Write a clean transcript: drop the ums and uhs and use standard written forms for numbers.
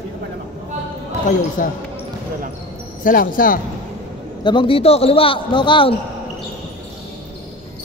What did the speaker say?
Kayo, isa. Isa lang, isa. Lamang dito, kaliwa, no count.